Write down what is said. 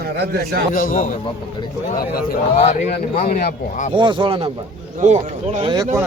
રાધેશ્યામ. આ રીંગણાની માંગણી આપો. હા, 116 ના 100 એકોના.